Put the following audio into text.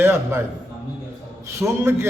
ಅಲ್ಲ ಇದು. ಸುಮ್ಮನೆ.